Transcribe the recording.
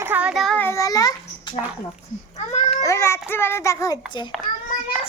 খাওয়া দাওয়া হয়ে গেল, এবার রাত্রিবেলা দেখা হচ্ছে।